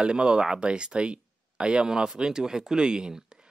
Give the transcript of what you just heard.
Gaalnimadooda caddaystay ayaa munaafiqiintii waxay ku leeyihiin.